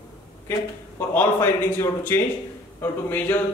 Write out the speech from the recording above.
Okay, for all 5 readings you have to change. You have to measure.